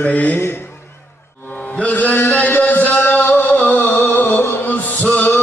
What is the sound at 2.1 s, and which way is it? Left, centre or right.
Speech, left.